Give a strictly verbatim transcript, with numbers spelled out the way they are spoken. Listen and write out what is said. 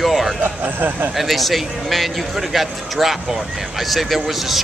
York, and they say, man, you could have got the drop on him. I say there was a